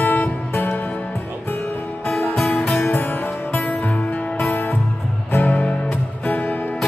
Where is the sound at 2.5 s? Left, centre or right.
Left.